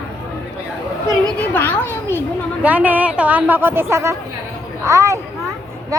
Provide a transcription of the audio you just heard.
Pero di ba? Ay, amigo naman. Gani, tawan mo ko tisa ka. Ay. Ha?